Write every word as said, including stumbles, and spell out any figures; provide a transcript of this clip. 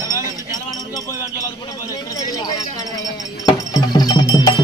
போய்.